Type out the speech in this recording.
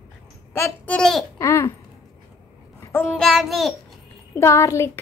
తెత్తిలి. ఉంగాలి. Garlic.